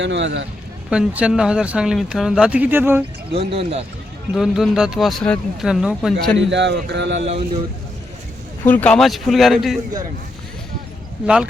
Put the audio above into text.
95,000. 95,000 सांगले मित्रांनो. दाती किती आहेत भाऊ? दोन दोन दात. दोन दोन दात वासर आहेत मित्रांनो. 95. गाडीला वकराला लावून देऊ. फुल कामाची फुल गॅरंटी. लाल.